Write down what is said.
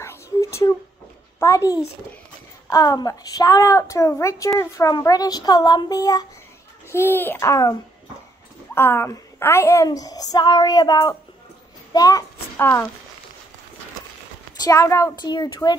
YouTube buddies. Shout out to Richard from British Columbia. I am sorry about that. Shout out to your Twitter.